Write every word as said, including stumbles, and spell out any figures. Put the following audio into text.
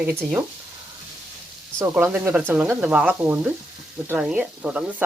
செய்யும். ஸோ குழந்தைங்க பிரச்சனை இல்லைங்க, இந்த வாழைப்பூ வந்து விட்டுறாதீங்க, தொடர்ந்து.